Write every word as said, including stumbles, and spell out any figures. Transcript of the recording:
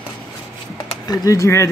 Did you have